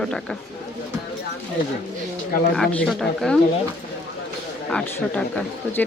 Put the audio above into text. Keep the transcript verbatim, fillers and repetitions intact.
টাকা। এই যে কালার। আটশো টাকা, আটশো টাকা। তো।